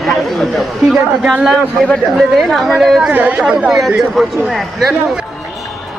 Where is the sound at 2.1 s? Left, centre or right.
Centre.